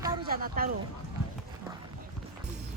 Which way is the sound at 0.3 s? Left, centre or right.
Right.